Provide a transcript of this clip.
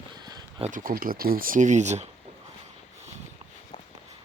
Ja tu kompletnie nic nie widzę.